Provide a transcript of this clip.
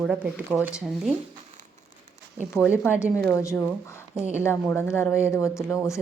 కూడా పెట్టుకోవచ్చండి. ఈ పోలిపాడ్యమి రోజు ఇలా 365 ఒత్తులు.